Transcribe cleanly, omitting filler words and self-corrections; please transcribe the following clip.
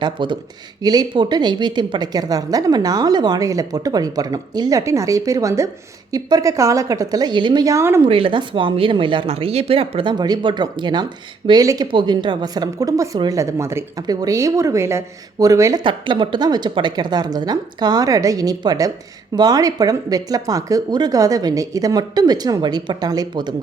போதும். இலை போட்டு நெய்வேத்தியம் படைக்கிறதா இருந்தால் நம்ம 4 வாழை இலை போட்டு வழிபடணும். இல்லாட்டி நிறைய பேர் வந்து இப்போ இருக்க காலகட்டத்தில் எளிமையான முறையில் தான் சுவாமியை நம்ம எல்லோரும் நிறைய பேர் அப்படி தான் வழிபடுறோம். ஏன்னா வேலைக்கு போகின்ற அவசரம், குடும்ப சூழல் அது மாதிரி. அப்படி ஒரே ஒரு வேளை தட்டில் மட்டும் தான் வச்சு படைக்கிறதா இருந்ததுன்னா காரடை, இனிப்படை, வாழைப்பழம், வெத்தலைப்பாக்கு, உருகாத வெண்ணெய் இதை மட்டும் வச்சு நம்ம வழிபட்டாலே போதும்.